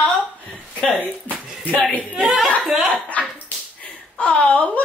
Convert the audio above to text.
Cut it. Cut it. Oh,